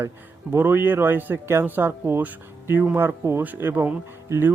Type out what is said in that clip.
বরইয়ে রয়েছে ক্যান্সার কোষ, টিউমার কোষ এবং।